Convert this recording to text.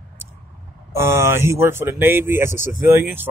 He worked for the Navy as a civilian.